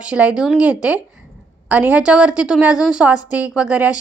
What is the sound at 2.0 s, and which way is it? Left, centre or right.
A woman's voice, centre.